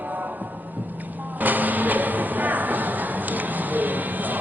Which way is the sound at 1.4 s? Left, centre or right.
Right.